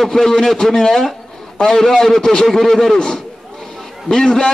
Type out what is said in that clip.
Ve yönetimine ayrı ayrı teşekkür ederiz. Bizler.